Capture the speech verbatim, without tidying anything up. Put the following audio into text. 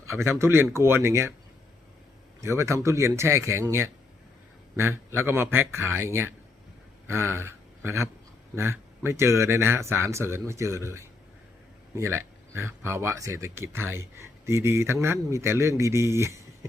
เอาไปทำทุเรียนกวนอย่างเงี้ย เดี๋ยวไปทำทุเรียนแช่แข็งเงี้ย นะแล้วก็มาแพ็คขายอย่างเงี้ย อ่านะครับนะไม่เจอเลยนะฮะสารเสริญไม่เจอเลย นี่แหละนะภาวะเศรษฐกิจไทยดีๆ ทั้งนั้นมีแต่เรื่องดีๆ